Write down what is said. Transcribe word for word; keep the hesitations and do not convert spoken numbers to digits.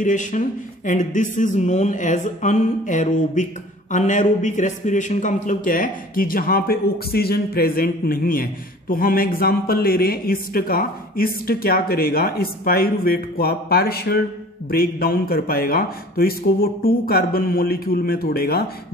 And this is known as anaerobic. Anaerobic respiration का मतलब क्या है कि जहां पे ऑक्सीजन प्रेजेंट नहीं है। तो हम एग्जांपल ले रहे हैं ईस्ट का। ईस्ट क्या करेगा, इस पाइरुवेट को partial break down कर पाएगा, तो इसको वो to carbon molecule में तोड़ेगा।